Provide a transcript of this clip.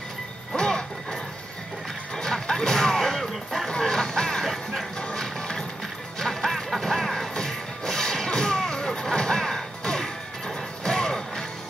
There's the first hit. What next?